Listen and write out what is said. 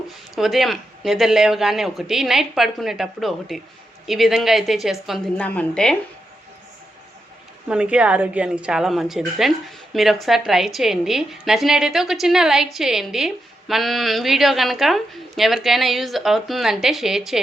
ఉదయం నిద్ర లేవగానే ఒకటి, నైట్ పడుకునేటప్పుడు ఒకటి, ఈ విధంగా అయితే చేసుకొని తిన్నామంటే మనకి ఆరోగ్యానికి చాలా మంచిది ఫ్రెండ్స్. మీరు ఒకసారి ట్రై చేయండి. నచ్చినట్టయితే ఒక చిన్న లైక్ చేయండి. మన వీడియో కనుక ఎవరికైనా యూజ్ అవుతుందంటే షేర్ చేయండి.